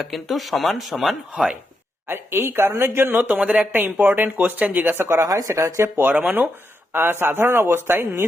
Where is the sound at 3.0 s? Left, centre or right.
Right.